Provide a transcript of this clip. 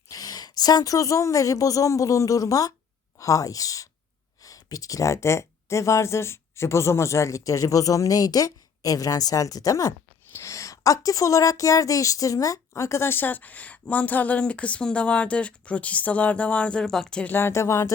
Sentrozom ve ribozom bulundurma? Hayır. Bitkilerde de vardır. Ribozom özellikle. Ribozom neydi? Evrenseldi, değil mi? Aktif olarak yer değiştirme. Arkadaşlar mantarların bir kısmında vardır, protistalarda vardır, bakterilerde vardır.